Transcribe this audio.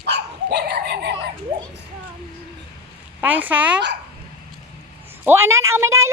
ไปครับ โอ้อันนั้นเอาไม่ได้